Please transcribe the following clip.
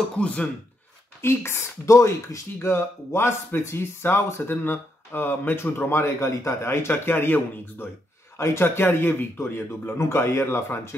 Leverkusen. X2 câștigă oaspeții sau se termină meciul într-o mare egalitate. Aici chiar e un X2. Aici chiar e victorie dublă, nu ca ieri la francezi.